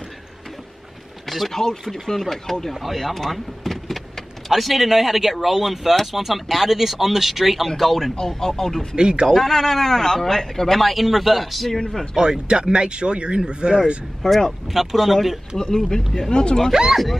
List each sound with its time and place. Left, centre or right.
1.5 s speech: centre
1.9 s speech: centre
2.7 s a man's voice: centre
7.6 s speech: centre
8.9 s speech: right
9.4 s a man's voice: centre
12.2 s speech: right
14.2 s speech: centre
14.7 s speech: centre
15.5 s speech: left